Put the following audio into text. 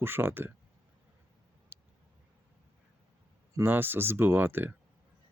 Спокушати, нас збивати.